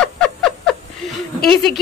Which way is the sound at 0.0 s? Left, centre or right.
Centre.